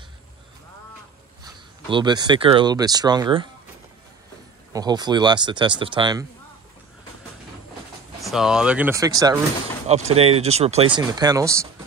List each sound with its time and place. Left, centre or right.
1.4 s speech: centre
4.7 s speech: centre
8.2 s speech: centre